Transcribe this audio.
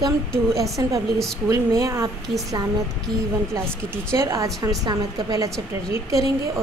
Welcome to SN Public School में आपकी इस्लामियत की वन क्लास की टीचर। आज हम इस्लामियत का पहला चैप्टर रीड करेंगे। और।